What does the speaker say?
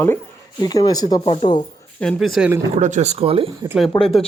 ఈకేవైసీతో పాటు NPCI link కూడా చేసుకోవాలి. ఇట్లా ఎప్పుడైతే